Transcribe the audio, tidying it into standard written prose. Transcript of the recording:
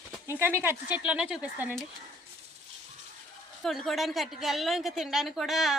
ఇంకా మీకు అరటి చెట్లునే చూపిస్తానండి. వండుకోవడానికి అరటిగెలలు, ఇంకా తినడానికి కూడా.